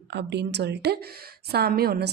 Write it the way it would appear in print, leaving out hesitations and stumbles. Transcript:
அப்படின்னு சொல்லிட்டு சாமி ஒன்று.